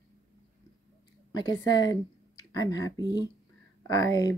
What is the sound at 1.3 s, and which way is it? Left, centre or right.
Speech, centre.